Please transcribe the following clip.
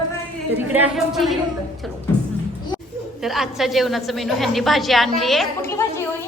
तर इकडे आहे आमची ही. चलो, तर आजचा जेवणाचा मेनू, ह्यांनी भाजी आणली आहे. कुठली भाजी होई?